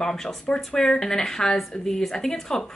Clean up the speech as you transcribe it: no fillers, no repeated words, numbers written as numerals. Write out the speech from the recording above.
Bombshell Sportswear. And then it has these, I think it's called